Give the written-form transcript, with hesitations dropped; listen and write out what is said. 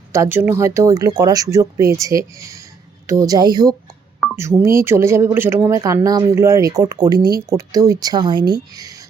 তার জন্য হয়তো ওইগুলো করার সুযোগ পেয়েছে। তো যাই হোক, ঝুমি চলে যাবে বলে ছোটো মামার কান্না, আমি ওগুলো আর রেকর্ড করিনি, করতেও ইচ্ছা হয়নি।